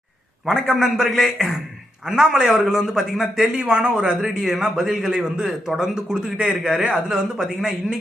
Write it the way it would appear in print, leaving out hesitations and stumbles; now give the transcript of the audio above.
வணக்கம் நண்பர்களே. அண்ணாமலை அவர்கள் வந்து பார்த்தீங்கன்னா தெளிவான ஒரு அதிரடியான பதில்களை வந்து தொடர்ந்து கொடுத்துக்கிட்டே இருக்காரு. அதில் வந்து பார்த்தீங்கன்னா இன்னைக்கு